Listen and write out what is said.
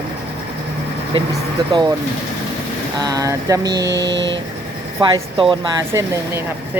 เป็น Bridgestone จะมี Firestone มาเส้นหนึ่งนี่ครับเส้น